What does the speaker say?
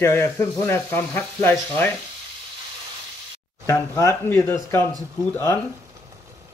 Ihr euer 500 Gramm Hackfleisch rein. Dann braten wir das Ganze gut an.